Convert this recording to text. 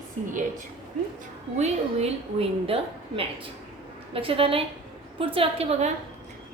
CH. We will win the match. लक्षात आलं आहे? पुढचं वाक्य बघा.